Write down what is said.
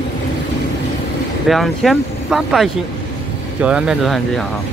2800型9辆编组和自强号。